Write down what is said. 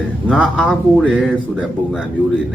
ငါအားကိုးတယ်ဆိုတဲ့ပုံစံမျိုးတွေ။